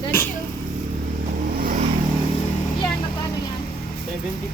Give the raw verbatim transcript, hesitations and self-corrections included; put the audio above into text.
Dali oh. Yan, magkano yan? seventy.